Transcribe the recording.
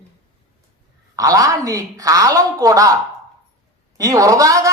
అలా నీ కాలం కూడా ఈ వృధాగా.